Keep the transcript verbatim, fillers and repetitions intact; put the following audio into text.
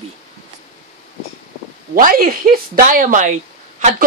Why his dynamite had